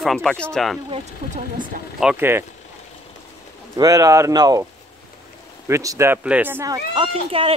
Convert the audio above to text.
From Pakistan. Where to put all your stuff. Okay. Where are now? Which the place? We are now at Auchengarret.